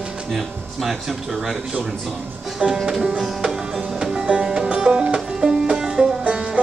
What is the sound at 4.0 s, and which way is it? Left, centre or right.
Music, centre.